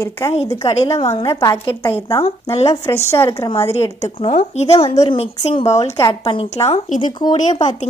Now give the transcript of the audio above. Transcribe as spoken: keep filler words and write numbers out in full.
இருக்கேன். இது கடையில் வாங்கின பேக்கெட் தயிர் தான். நல்லா ஃப்ரெஷ்ஷாக இருக்கிற மாதிரி எடுத்துக்கணும். இதை வந்து ஒரு மிக்சிங் பவுலுக்கு ஆட் பண்ணிக்கலாம். இது கூடயே பார்த்தீங்க.